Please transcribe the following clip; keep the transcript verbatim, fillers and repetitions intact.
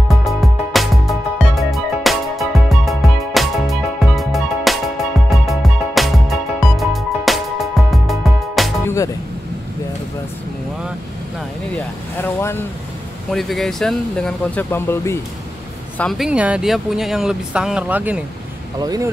Juga deh, biar beras semua. Nah, ini dia R satu modification dengan konsep Bumblebee. Sampingnya dia punya yang lebih sangar lagi nih. Kalau ini